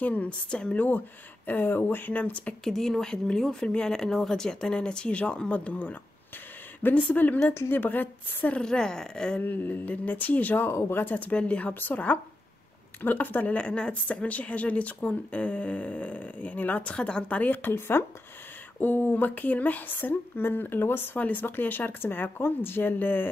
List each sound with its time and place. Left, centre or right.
0.0 s speech: left
0.8 s speech: left
2.6 s speech: centre; by 8.5 s left
8.5 s speech: centre
9.4 s speech: left